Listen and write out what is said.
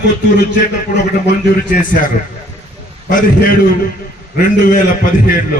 కొత్తూరు వచ్చేటప్పుడు ఒకటి మంజూరు చేశారు 17 2017లో.